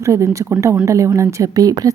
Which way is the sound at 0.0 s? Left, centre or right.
Right.